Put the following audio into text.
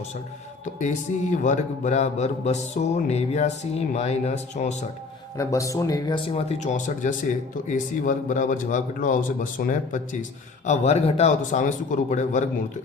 64. તો એસી વર્ગ બરાબર 289 માઇનસ 64 અને 289માંથી 64 જશે તો એસી વર્ગ બરાબર જવાબ કેટલો આવશે? 225. આ વર્ગ હટાવો તો સામે શું કરવું પડે? વર્ગમૂળ. તો.